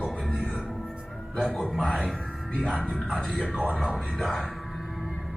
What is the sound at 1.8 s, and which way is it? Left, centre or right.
Speech, centre.